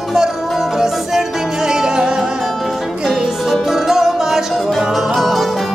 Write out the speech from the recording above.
Uma rubra sardinheira que se tornou mais corada.